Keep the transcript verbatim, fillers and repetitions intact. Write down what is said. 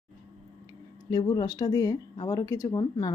লেবুর রসটা দিয়ে আবারও কিছুক্ষণ নাড়া।